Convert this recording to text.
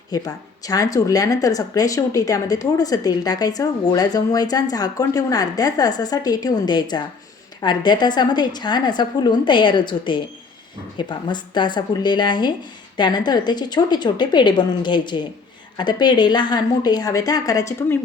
हे पहा, छान चुरल्यानंतर सगळ्यात शेवटी त्यामध्ये थोडंसं तेल टाकायचं, गोळा जमवायचा आणि झाकण ठेवून अर्ध्या तासासाठी ठेवून द्यायचा. अर्ध्या तासामध्ये छान असा फुलून तयारच होते. हे पहा, मस्त असा फुललेला आहे. त्यानंतर त्याचे छोटे छोटे पेढे बनवून घ्यायचे. आता पेढे लहान मोठे हवे त्या आकाराचे तुम्ही.